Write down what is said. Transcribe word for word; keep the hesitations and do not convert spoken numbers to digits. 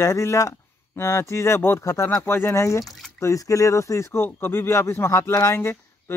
जहरीला चीज़ है, बहुत खतरनाक पॉइजन है ये। तो इसके लिए दोस्तों इसको कभी भी आप इसमें हाथ लगाएंगे तो।